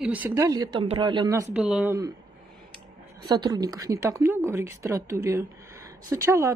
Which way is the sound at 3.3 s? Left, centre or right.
Centre.